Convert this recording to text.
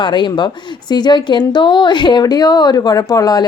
പറയുമ്പം സിജോയ്ക്ക് എന്തോ എവിടെയോ ഒരു കുഴപ്പമുള്ള പോലെ.